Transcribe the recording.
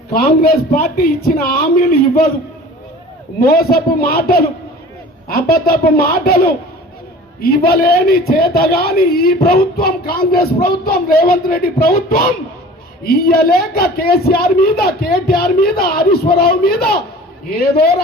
Congress party ఇచ్చిన హామీలు ఇవ్వదు. మోసపు మాటలు, అబద్ధపు మాటలు ఇవ్వలేని చేతగాని ఈ ప్రభుత్వం, కాంగ్రెస్ ప్రభుత్వం, రేవంత్ రెడ్డి ప్రభుత్వం ఇయ్యలేక కేసీఆర్ మీద, కేటీఆర్ మీద, హరీశ్వరరావు మీద ఏదో.